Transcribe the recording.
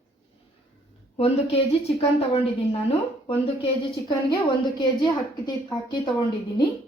1 KG chicken ತಗೊಂಡಿದ್ದೀನಿ ನಾನು. 1 KG ಚಿಕನ್ಗೆ 1 KG ಅಕ್ಕಿ ತಗೊಂಡಿದ್ದೀನಿ.